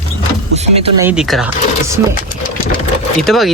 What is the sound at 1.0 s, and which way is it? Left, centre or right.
Speech, centre.